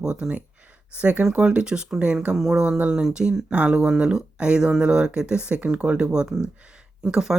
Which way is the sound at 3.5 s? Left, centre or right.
Centre.